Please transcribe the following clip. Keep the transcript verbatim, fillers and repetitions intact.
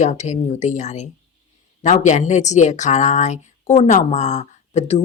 ယောက်တည်းမျိုသိပ်ရတယ်။နောက်ပြန်လှည့်ကြည့်တဲ့အခါတိုင်းကိုယ့်နောက်မှာဘယ်သူ